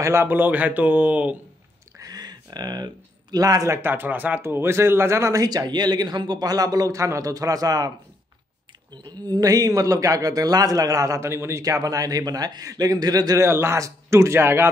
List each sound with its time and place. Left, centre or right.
0.0 s speech: right
2.0 s a sound: right
3.7 s speech: right
5.4 s a man's voice: right
8.9 s a man's voice: right
13.5 s speech: right